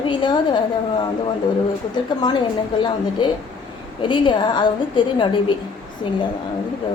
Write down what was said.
தேவையில்லாத அந்த ஒரு குதர்க்கமான எண்ணங்கள்லாம் வந்துட்டு வெளியில் அதை வந்து தெரு நடுவே, சரிங்களா? வந்து.